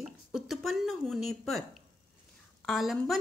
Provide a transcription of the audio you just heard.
उत्पन्न होने पर आलंबन।